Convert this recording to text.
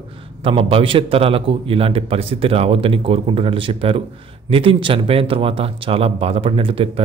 తమ భవిష్యత్ తరాలకు ఇలాంటి పరిస్థితి రావద్దని కోరుకుంటున్నట్లు చెప్పారు. నితిన్ చనిపోయిన తర్వాత చాలా బాధపడినట్లు తెలిపారు.